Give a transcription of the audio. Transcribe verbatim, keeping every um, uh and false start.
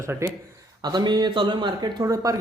साठी आता मी चालू आहे मार्केट थोडंफार.